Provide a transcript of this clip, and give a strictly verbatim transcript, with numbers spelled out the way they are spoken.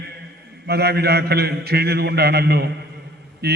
മാതാപിതാക്കൾ ചെയ്തതുകൊണ്ടാണല്ലോ. ഈ.